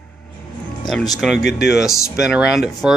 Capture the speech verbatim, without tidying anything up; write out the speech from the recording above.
I'm just gonna do a spin around it first.